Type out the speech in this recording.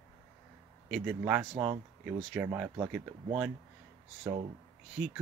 It didn't last long. It was Jeremiah Pluckett that won. So he